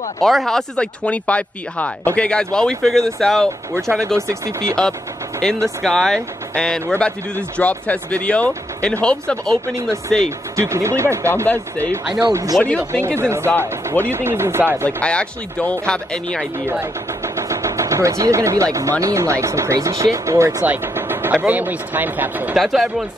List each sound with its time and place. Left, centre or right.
0.2 s speech: centre
10.5 s speech: right
11.4 s speech: left
12.1 s speech: right
12.6 s speech: centre
13.0 s speech: right
14.9 s speech: centre
17.2 s speech: right
20.6 s speech: right
22.6 s speech: centre